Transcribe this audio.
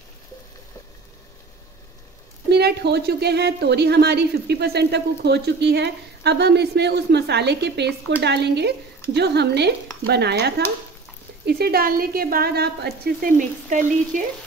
Minute हो चुके हैं, तोरी हमारी 50% तक कुक हो चुकी है। अब हम इसमें उस मसाले के पेस्ट को डालेंगे जो हमने बनाया था। इसे डालने के बाद आप अच्छे से मिक्स कर लीजिए।